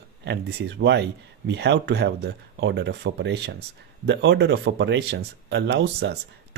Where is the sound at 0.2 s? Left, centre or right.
Right.